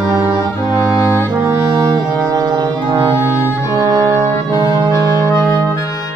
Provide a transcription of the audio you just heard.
(no speech)